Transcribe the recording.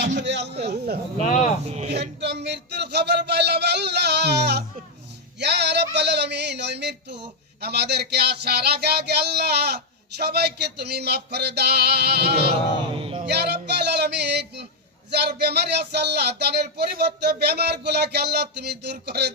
রে আল্লাহ, একটা মৃত্যুর খবর পাইলাম আল্লাহ। ইয়া রাব্বাল আলামিন, ওই মৃত্যু আমাদেরকে আসার আগে আগে আল্লাহ সবাইকে তুমি মাফ করে দাও। ইয়া রাব্বাল আলামিন, যার বেমারি আছে আল্লাহ, দানের পরিবর্তে বেমার গুলাকে আল্লাহ তুমি দূর করে।